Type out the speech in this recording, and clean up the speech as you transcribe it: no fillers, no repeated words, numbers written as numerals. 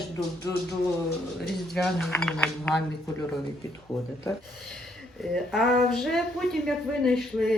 До різдвяної в гамі кольорові підходи. Так? А вже потім, як винайшли